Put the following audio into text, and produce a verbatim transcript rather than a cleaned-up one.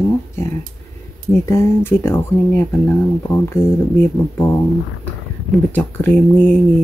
ចា។ នេះទៅវីដេអូខ្ញុំមានប៉ុណ្ណឹងបងប្អូន គឺរបៀបបំពងនំបញ្ចុកក្រៀមងាយងាយ។